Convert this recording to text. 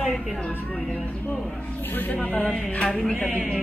때도 오시고 이래가지고 올 때마다 다르니까.